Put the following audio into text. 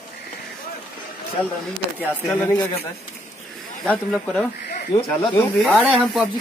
चल रनिंग करके आते हैं। चल रनिंग करके आते हैं। जाओ तुम लोग करो। चलो तुम भी। अरे हम पबजी।